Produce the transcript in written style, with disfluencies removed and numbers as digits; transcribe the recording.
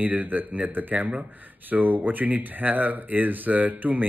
Needed the camera. So what you need to have is two main.